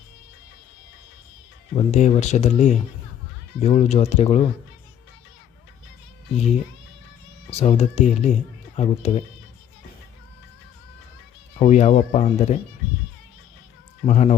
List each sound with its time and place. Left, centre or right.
1.7 s speech: left
7.5 s speech: left
11.6 s speech: left
14.0 s speech: left